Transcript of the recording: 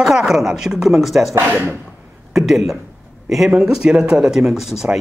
ተከራክረናል። ሽግግር መንግስት አያስፈልገንም፣ ግድ የለም፣ ይሄ መንግስት የዕለት ተዕለት የመንግስትን ስራ።